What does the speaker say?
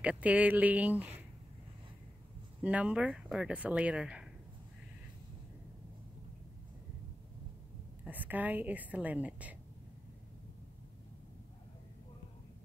A tailing number or that's a letter. The sky is the limit.